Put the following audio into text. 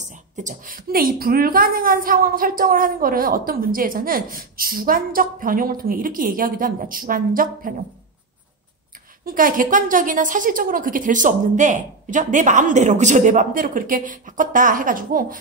있어요. 됐죠? 근데 이 불가능한 상황 설정을 하는 거를 어떤 문제에서는 주관적 변용을 통해 이렇게 얘기하기도 합니다. 주관적 변용. 그러니까 객관적이나 사실적으로는 그게 될 수 없는데, 그죠? 내 마음대로, 그죠? 내 마음대로 그렇게 바꿨다 해가지고.